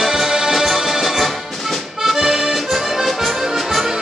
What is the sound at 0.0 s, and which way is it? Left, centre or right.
Music, centre.